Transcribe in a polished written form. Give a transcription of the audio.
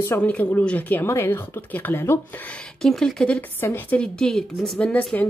Sûr ملي كنقولوا وجه كيعمر يعني الخطوط كيقلالو. كيمكن لك كذلك تستعمل حتى ليديك بالنسبة للناس اللي.